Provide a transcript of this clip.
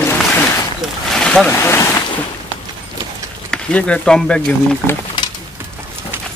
ये इकडे Tom bag घेऊन ये इकडे.